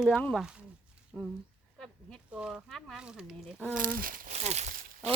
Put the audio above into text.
เหลืองบ่ ก็เฮ็ดตัวงามๆหันนี่เด้ เออ โอ้